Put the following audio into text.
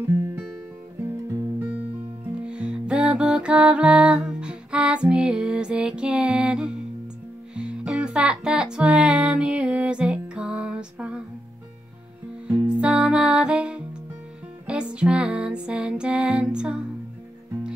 The book of love has music in it. In fact, that's where music comes from. Some of it is transcendental.